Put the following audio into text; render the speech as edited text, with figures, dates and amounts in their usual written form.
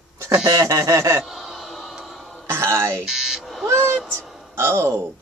Hi. What? Oh.